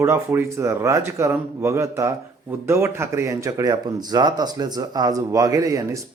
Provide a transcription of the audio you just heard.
फोडाफोडीचं राजकारण वगळता उद्धव ठाकरे यांच्याकडे आपण जात असल्याचं आज वाघेले यांनी.